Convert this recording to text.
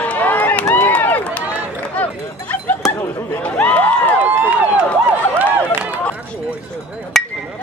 No, he's losing.